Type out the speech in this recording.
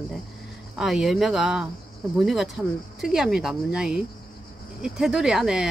아, 열매가 무늬가 참 특이합니다. 문양이. 이 테두리 안에.